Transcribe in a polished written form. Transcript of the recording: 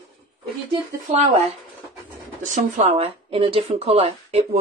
If you did the flower, the sunflower, in a different colour, it